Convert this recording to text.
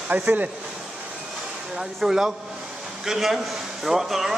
How you feeling? How you feel, Lo? Good, man. You know what? I've done all right.